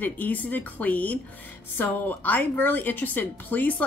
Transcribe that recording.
And easy to clean. So I'm really interested. Please let